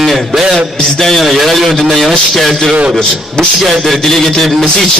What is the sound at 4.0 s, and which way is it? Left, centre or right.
Speech, centre.